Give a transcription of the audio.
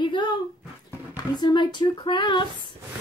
You go. These are my two crafts.